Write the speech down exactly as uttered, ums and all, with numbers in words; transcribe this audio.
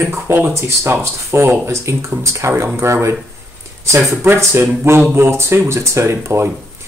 Inequality starts to fall as incomes carry on growing. So for Britain, World War Two was a turning point.